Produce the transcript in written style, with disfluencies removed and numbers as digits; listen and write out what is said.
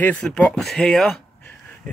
Here's the box here.